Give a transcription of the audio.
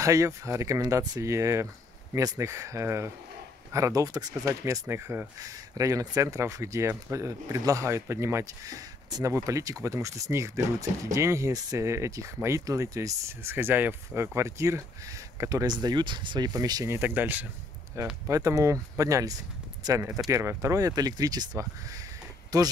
Рекомендации местных городов, так сказать, местных районных центров, где предлагают поднимать ценовую политику, потому что с них берут эти деньги, с этих маитлей, то есть с хозяев квартир, которые сдают свои помещения и так дальше. Поэтому поднялись цены. Это первое. Второе — это электричество. Тоже.